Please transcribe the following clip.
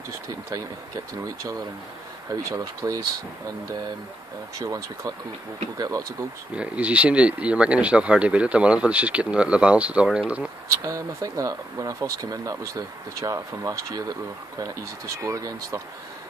Just taking time to get to know each other and how each other plays, and I'm sure once we click we'll get lots of goals. Yeah, because you seem to, you're making yourself hard to beat at the minute, but it's just getting the balance at the other end, isn't it? I think that when I first came in, that was the chatter from last year, that we were quite easy to score against, or